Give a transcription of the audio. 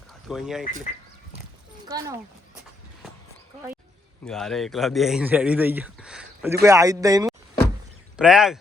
તો અહીંયા એકલે. કનો? અરે, એકલા બે રેડી થઈ ગયા, હજુ કોઈ આવી જ નહીં. પ્રયાગ.